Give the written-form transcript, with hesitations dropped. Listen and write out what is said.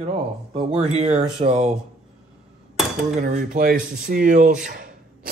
At all. But we're here, so we're going to replace the seals.